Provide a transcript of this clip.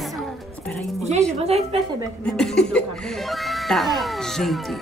Espera aí, mãe. Gente, vocês perceberam que minha mãe mudou o cabelo? Tá, gente.